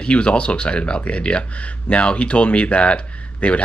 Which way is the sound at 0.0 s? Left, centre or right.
Left.